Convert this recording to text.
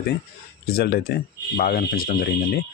Result అయితే బాగా అనిపించడం జరిగిందండి.